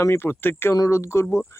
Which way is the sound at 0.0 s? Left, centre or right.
Left.